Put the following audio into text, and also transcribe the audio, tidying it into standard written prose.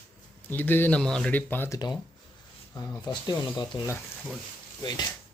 இது நம்ம ஆல்ரெடி பார்த்துட்டோம். ஃபஸ்ட்டு ஒன்று பார்த்தோம்ல, வெயிட்.